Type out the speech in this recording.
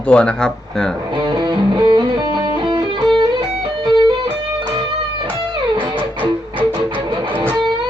ตัวนะครับ